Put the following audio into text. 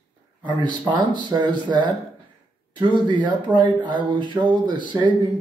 Our response says that, to the upright I will show the saving